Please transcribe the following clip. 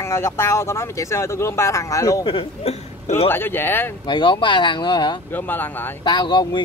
Gặp tao, tao nói mày chạy xe hơi tao gom ba thằng lại luôn. Gom lại cho dễ. Mày gom ba thằng thôi hả? Gom ba thằng lại. Tao gom nguyên.